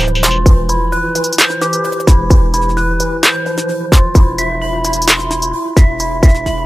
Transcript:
(no speech)